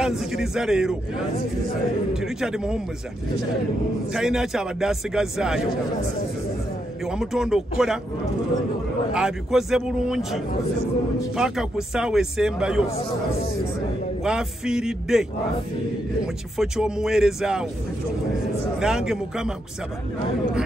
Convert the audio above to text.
Nzikiriza leero nti Richard Muhumuza talina kyabadde asigazaayo, ewamutonda okukola abikoze bulungi paka ku ssaawa esembayo wafiiridde mu kifo ky'omuweerezaawo. Nange Mukama nkusaba.